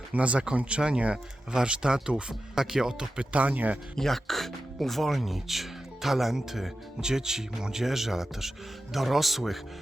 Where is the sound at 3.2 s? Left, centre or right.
Right.